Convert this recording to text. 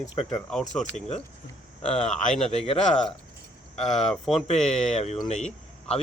Inspector outsourcing ఆయన దగ్గర PhonePe అవి ఉన్నాయి. అవి.